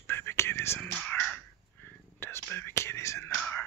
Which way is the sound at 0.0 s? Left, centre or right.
Left.